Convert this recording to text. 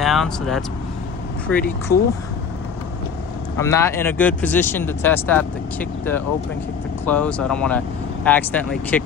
Down, so that's pretty cool. I'm not in a good position to test out the kick to open, kick to close. I don't want to accidentally kick.